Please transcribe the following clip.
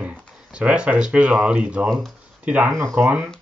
Se vai a fare spesa alla Lidl, ti danno con.